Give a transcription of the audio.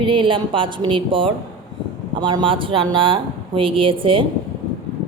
ফিরে এলাম 5 মিনিট পর। আমার মাছ রান্না হয়ে গিয়েছে।